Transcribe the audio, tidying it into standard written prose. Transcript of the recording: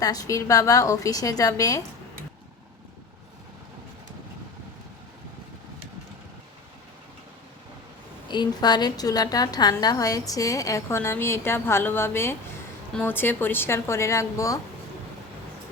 তাসফির বাবা অফিসে যাবে। ইনফারের চুলাটা ঠান্ডা হয়েছে, এখন আমি এটা ভালোভাবে মুছে পরিষ্কার করে রাখবো।